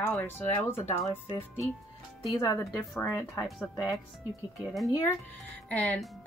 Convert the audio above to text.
So that was $1.50. These are the different types of bags you could get in here. And